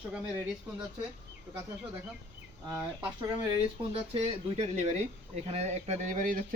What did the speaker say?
500 গ্রামের ready spoon যাচ্ছে, তো কাছে আসো দেখা। 500 গ্রামের রেডি স্পুন যাচ্ছে দুইটা ডেলিভারি, এখানে একটা ডেলিভারি যাচ্ছে।